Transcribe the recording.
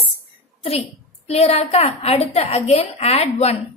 3. கிளியரா இருக்கா? அடுத்து again add 1.